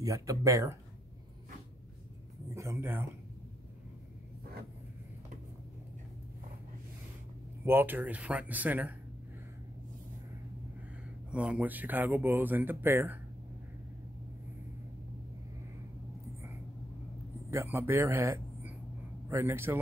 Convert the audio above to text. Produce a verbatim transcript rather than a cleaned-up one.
You got the bear. You come down. Walter is front and center, along with Chicago Bulls and the bear. Got my bear hat right next to the